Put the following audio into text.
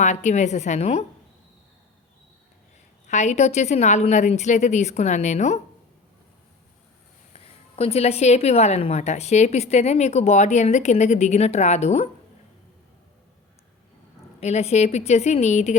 Marking వేసేసాను. Height వచ్చేసి 4.5 ఇంచులు అయితే తీసుకున్నాను నేను. కొంచెం ఇలా షేప్ ఇవ్వాలన్నమాట. షేప్ ఇస్తేనే మీకు బాడీ అనేది కిందకి దిగినట్టు రాదు. ఇలా షేప్ ఇచ్చేసి నీట్గా.